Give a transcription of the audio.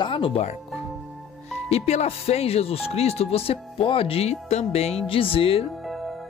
No barco. E pela fé em Jesus Cristo, você pode também dizer